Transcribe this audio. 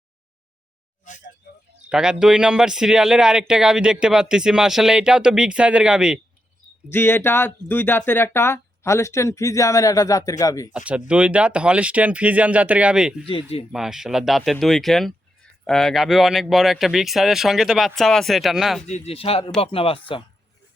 কাকা, 2 নম্বর সিরিয়ালের আরেকটা গাভি দেখতে পাচ্ছি মার্শাল্লাহ, এটাও তো বিগ সাইজের গাভি। জি, এটা দুই দাঁতের একটা হলস্টেন ফ্রিজিয়ানের একটা জাতের গাভী। আচ্ছা, দুই দাঁত হলস্টেইন ফ্রিজিয়ান জাতের গাভি। জি জি। মার্শাল্লাহ, দাঁতে দুই খেন, গাভি অনেক বড় একটা বিগ সাইজের, সঙ্গে তো বাচ্চাও আছে এটা না? জি জি, ষাঁড় বকনা বাচ্চা।